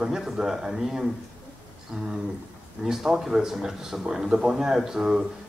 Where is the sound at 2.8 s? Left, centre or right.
Centre.